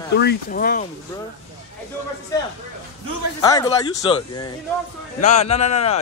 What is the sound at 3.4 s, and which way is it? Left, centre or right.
A man's voice, centre.